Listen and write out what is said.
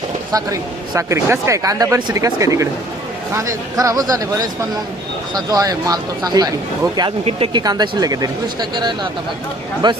साखरी. साखरी. कस काय कांदा परिस्थिती, कस काय तिकडे? कांदे खराबच झाले बरेच, पण मग जो आहे माल तो चांगला आहे. ठीक आहे, ओके. अजून किती टक्के कांदा शिल्लक आहे तरी? 20% राहिला आता बाकी. बस.